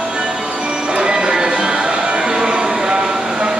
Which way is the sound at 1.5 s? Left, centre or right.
Right.